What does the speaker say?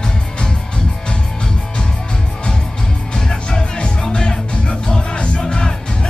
La jeunesse emmerde le Front National.